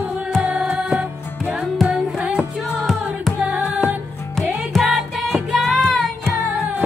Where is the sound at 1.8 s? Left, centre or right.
Centre.